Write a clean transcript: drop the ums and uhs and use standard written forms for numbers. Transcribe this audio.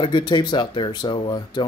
Of good tapes out there, so don't.